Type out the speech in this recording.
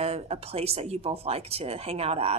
A place that you both like to hang out at.